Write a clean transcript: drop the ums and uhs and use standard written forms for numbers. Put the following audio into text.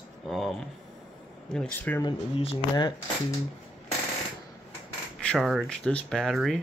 I'm gonna experiment with using that to charge this battery.